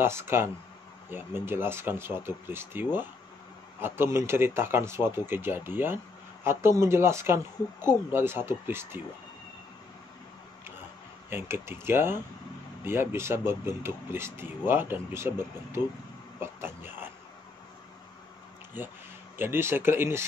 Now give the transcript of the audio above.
Menjelaskan, ya, menjelaskan suatu peristiwa atau menceritakan suatu kejadian atau menjelaskan hukum dari satu peristiwa. Nah, yang ketiga, dia bisa berbentuk peristiwa dan bisa berbentuk pertanyaan. Ya, jadi saya kira ini.